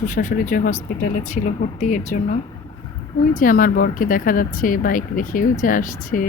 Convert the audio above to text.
শাশুড়ি যে হসপিটালে ছিল ভর্তি, এর জন্য। ওই যে আমার বরকে দেখা যাচ্ছে বাইক রেখে ওই যে আসছে।